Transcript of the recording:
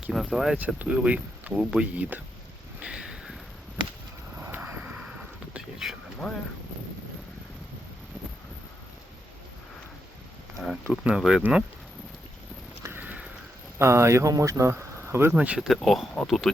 Який називається туйовий лубоїд. Тут є чи немає? Так, тут не видно. А його можна визначити. О, отут.